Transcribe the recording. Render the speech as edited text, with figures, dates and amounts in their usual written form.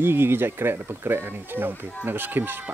Yi ki jait kreh da pynkreh kani ka chnong phi na ka scheme 100?